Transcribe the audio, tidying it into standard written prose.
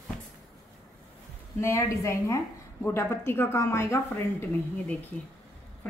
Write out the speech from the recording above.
नया डिज़ाइन है, गोटा पत्ती का काम आएगा फ्रंट में, ये देखिए।